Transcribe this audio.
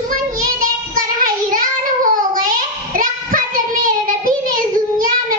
दुश्मन ये देखकर हैरान हो गए, रखा था मेरे नबी ने दुनिया में।